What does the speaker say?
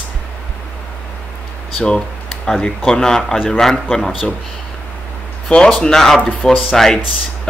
So as a corner, as a round corner. So for us to now have the four sides.